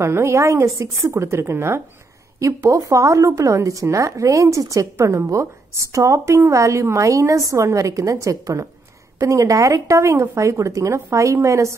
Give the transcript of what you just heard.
பண்ணும். ஏன் இங்கே 6 கொடுத்துருக்குன்னா, இப்போ ஃபார் லூப்பில் வந்துச்சுன்னா ரேஞ்ச் செக் பண்ணும்போது ஸ்டாப்பிங் வேல்யூ -1 வரைக்கும் தான் செக் பண்ணும். இப்போ நீங்கள் டைரெக்டாகவே இங்கே 5 கொடுத்தீங்கன்னா 5 -